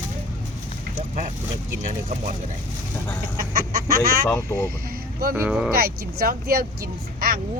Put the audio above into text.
จักภาคคุณจะกินอย่างนี้ขมอนก็ได้ ได้สองตัวพุ่น บ่มีผู้ไก่กินสองเที่ยวกินอ่างงู